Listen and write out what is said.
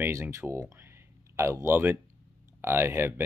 Amazing tool. I love it. I have been